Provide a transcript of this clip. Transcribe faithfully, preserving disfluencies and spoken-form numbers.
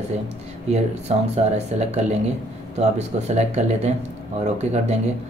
जैसे ये सॉन्ग सारा सेलेक्ट कर लेंगे, तो आप इसको सेलेक्ट कर लेते हैं और ओके कर देंगे।